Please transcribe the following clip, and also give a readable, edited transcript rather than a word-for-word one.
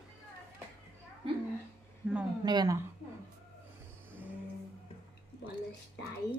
No, নেবে না। বলো স্টাইল।